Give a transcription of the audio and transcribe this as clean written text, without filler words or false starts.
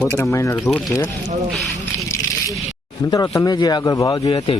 કોતરા minor ધૂળ છે. મિત્રો, તમે જે આગળ ભાવ જોયા તે.